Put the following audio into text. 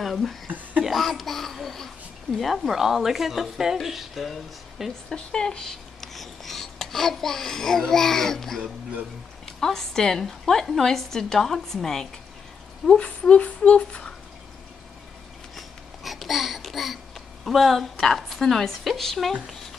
Yeah. Yeah, we're all looking at the fish. Does. There's the fish. Austin, what noise do dogs make? Woof, woof, woof. Well, that's the noise fish make.